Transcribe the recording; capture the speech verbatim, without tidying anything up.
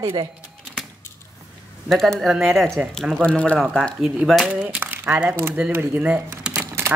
ഇതേ ഇതൊക്കെ നേരെ വെച്ചേ, നമുക്കൊന്നും കൂടെ നോക്കാം. ഇവ ആരാ കൂടുതൽ പിടിക്കുന്നത്?